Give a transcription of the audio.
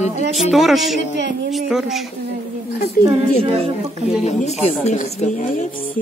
Сторож. Сторож. А ты где была? Я всех.